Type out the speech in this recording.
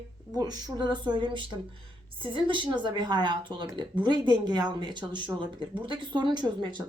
Bu şurada da söylemiştim. Sizin dışınızda bir hayatı olabilir. Burayı dengeye almaya çalışıyor olabilir. Buradaki sorunu çözmeye çalışıyor.